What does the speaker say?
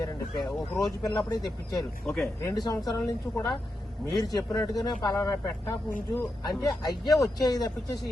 ఒక రోజు పిల్లప్పుడే తెప్పించారు. ఓకే. 2 సంవత్సరాల నుంచి కూడా మీరు చెప్పినట్టుగానే పలానా పెట్ట పుంజు అంటే అయ్యే వచ్చేవి తప్పించేసి.